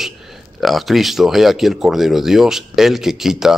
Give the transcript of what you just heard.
A Cristo, he aquí el Cordero de Dios, el que quita